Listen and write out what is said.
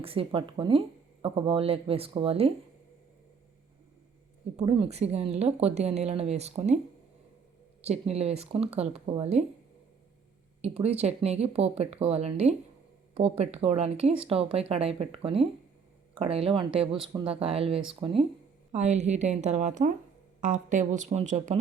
Mixie పట్టుకొని ఒక బౌల్లోకి వేసుకోవాలి. ఇప్పుడు మిక్సీ గిన్నెలో కొద్దిగా నీళ్ళను వేసుకొని చట్నీలో వేసుకొని కలుపుకోవాలి. ఇప్పుడు ఈ చట్నీకి పోపు పెట్టుకోవాలండి. పోపు పెట్టుకోవడానికి స్టవ్ పై కడాయి పెట్టుకొని కడాయిలో 1 టేబుల్ స్పూన్ దాకా ఆయిల్ వేసుకొని, ఆయిల్ హీట్ అయిన తర్వాత half table spoon చొప్పున.